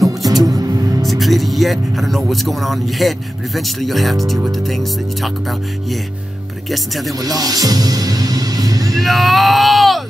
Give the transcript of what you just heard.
Know what you're doing. Is it clear to you yet? I don't know what's going on in your head, but eventually you'll have to deal with the things that you talk about. Yeah, but I guess until then we're lost. Lost!